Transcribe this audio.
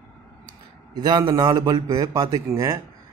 இதான் அந்த 4 பல்பு, பார்த்துக்குங்க.